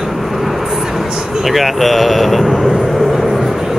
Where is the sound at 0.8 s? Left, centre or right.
Centre.